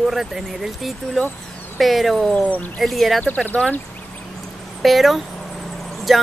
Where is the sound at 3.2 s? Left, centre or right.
Left.